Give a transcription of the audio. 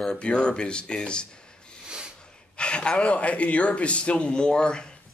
Europe is I don't know. Europe is still more.